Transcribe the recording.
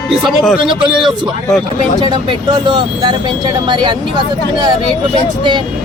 ఈ సభాముఖంగా తెలియజేస్తున్నాం. పెంచడం, పెట్రోల్ ధర పెంచడం, మరి అన్ని వసతుల రేట్లు పెంచితే.